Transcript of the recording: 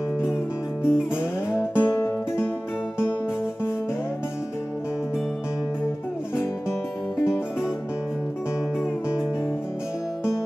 (no speech)